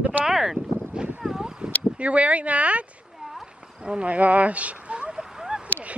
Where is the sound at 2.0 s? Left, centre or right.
Right.